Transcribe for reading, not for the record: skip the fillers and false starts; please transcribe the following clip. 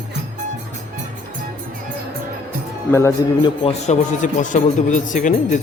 মেলা যে বিভিন্ন পসরা বসেছে, পসরা বলতে বোঝাচ্ছে এখানে যে।